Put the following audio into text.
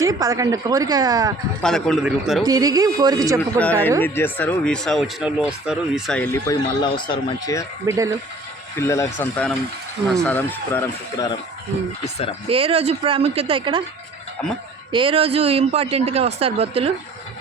11 కోరిక 11 తిరుగుతారు. తిరిగి కోరిక చెప్పుకుంటారు. 8 చేస్తారు. వీసా వచ్చిన వాళ్ళు వస్తారు, వీసా వెళ్ళిపోయి మళ్ళీ వస్తారు మంచిగా. బిడ్డలు పిల్లల సంతానం ప్రసాదం శుక్రవారం శుక్రవారం ఇస్తారమ్మ. ఏ రోజు ప్రాముఖ్యత ఇక్కడ? అమ్మ? ఏ రోజు ఇంపార్టెంట్గా వస్తారు భక్తులు?